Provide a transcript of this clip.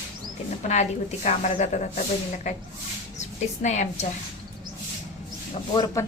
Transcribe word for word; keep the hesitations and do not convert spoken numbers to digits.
त्यांना पण आली होती कामाला जाता जाता. बहिणीला काय सुट्टीच नाही आमच्या. बोर पण.